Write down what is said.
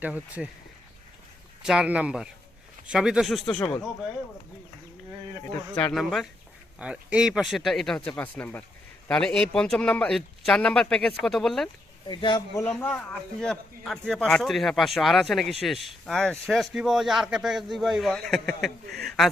এটা হচ্ছে 4 নাম্বার। সবই তো সুস্থ সবল। এটা 4 নাম্বার, আর এই পাশেটা এটা হচ্ছে 5 নাম্বার। তাহলে এই পঞ্চম number, 4 number package কত বললেন? এটা বললাম না 38,500। 38,500। আর আছে নাকি শেষ? আর শেষ কি পাওয়া যায়, আর কে প্যাকেজ দিবা এবার।